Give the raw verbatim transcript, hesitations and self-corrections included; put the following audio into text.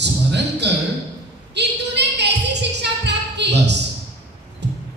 स्मरण कर कि तूने कैसी शिक्षा प्राप्त की। बस।